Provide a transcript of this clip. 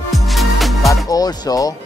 But also